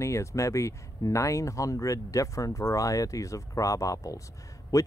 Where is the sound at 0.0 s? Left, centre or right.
Left.